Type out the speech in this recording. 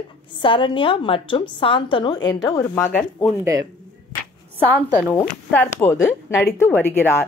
சரண்யா மற்றும் சாந்தனு என்ற ஒரு மகன் உண்டு. சாந்தனுவும் தற்போது நடித்து வருகிறார்.